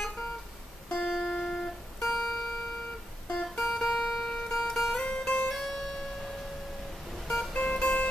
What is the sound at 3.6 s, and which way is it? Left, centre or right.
Music, centre.